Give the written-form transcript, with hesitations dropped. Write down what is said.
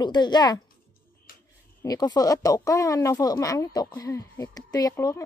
Đủ thứ à. Như có phở tốt á, nấu phở mà ăn tốt tuyệt luôn á.